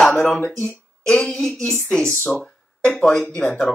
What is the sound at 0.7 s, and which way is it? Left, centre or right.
Speech, left.